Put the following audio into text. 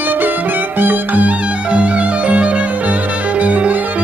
(no speech)